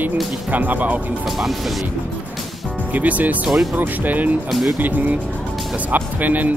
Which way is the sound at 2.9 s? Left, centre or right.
Right.